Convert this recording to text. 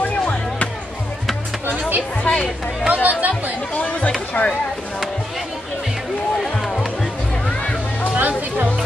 Let me see. It's tight. Oh, Led Zeppelin. If only it was like a heart. I don't see California.